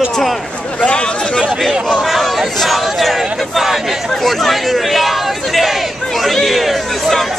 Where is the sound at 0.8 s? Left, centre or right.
Left.